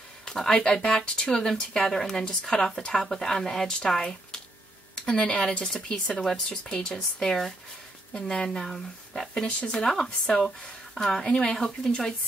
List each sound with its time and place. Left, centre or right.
0.3 s speech: centre
8.6 s speech: centre
9.3 s speech: centre